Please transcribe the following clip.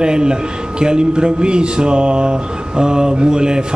Che all'improvviso vuole